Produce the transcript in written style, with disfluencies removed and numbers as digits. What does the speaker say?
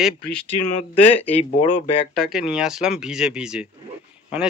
এই বৃষ্টির মধ্যে এই বড় ব্যাগটাকে নিয়ে আসলাম ভিজে ভিজে, মানে।